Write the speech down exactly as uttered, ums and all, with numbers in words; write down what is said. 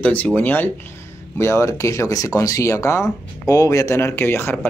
El cigüeñal. Voy a ver qué es lo que se consigue acá. O voy a tener que viajar para